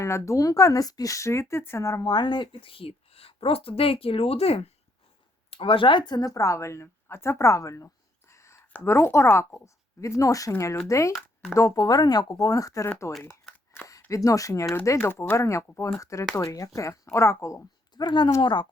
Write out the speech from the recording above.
Думка, не спішити, це нормальний підхід. Просто деякі люди вважають це неправильним, а це правильно. Беру оракул. Відношення людей до повернення окупованих територій. Відношення людей до повернення окупованих територій. Яке? Оракулом. Тепер глянемо оракул.